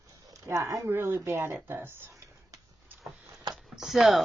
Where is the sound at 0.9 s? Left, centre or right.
Right.